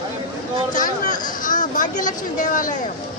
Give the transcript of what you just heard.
భాగ్యలక్ష్మి దేవాలయం.